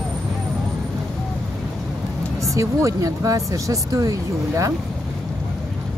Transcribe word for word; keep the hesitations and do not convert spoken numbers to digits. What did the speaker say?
Сегодня двадцать шестое июля.